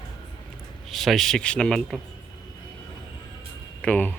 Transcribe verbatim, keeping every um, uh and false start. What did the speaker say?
Size six naman to. Ito.